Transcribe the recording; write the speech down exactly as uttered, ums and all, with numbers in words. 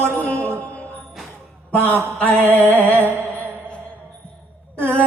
น ปากแตก